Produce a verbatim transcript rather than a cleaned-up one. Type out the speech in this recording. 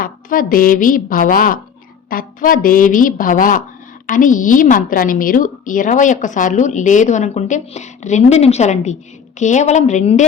తత్వదేవి భవ, తత్వదేవి భవ అని ఈ మంత్రాన్ని మీరు ఇరవై ఒక్కసార్లు, లేదు అనుకుంటే రెండు నిమిషాలండి, కేవలం రెండే.